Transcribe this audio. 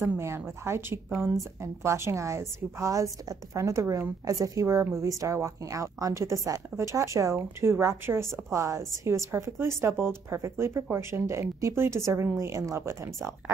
Man with high cheekbones and flashing eyes who paused at the front of the room as if he were a movie star walking out onto the set of a chat show to rapturous applause. He was perfectly stubbled, perfectly proportioned, and deeply deservingly in love with himself.